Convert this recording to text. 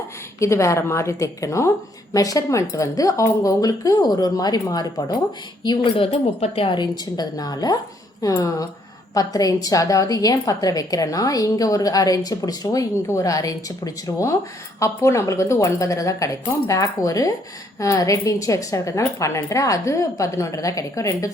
இது வேறு மாதிரி தைக்கணும். மெஷர்மெண்ட் வந்து அவங்கவுங்களுக்கு ஒரு ஒரு மாதிரி மாறுபடும். இவங்களது வந்து 36 இன்ச்சுன்றதுனால 10.5 இன்ச்சு. அதாவது ஏன் 10.5 வைக்கிறேன்னா, இங்கே ஒரு அரை இன்ச்சு பிடிச்சிருவோம், இங்கே ஒரு அரை இன்ச்சு பிடிச்சிருவோம். அப்போது நம்மளுக்கு வந்து 9.5 தான் கிடைக்கும். பேக் ஒரு 2 இன்ச்சு எக்ஸ்ட்ரா இருக்கிறதுனால 12.5, அது 11.5 தான் கிடைக்கும். ரெண்டும்.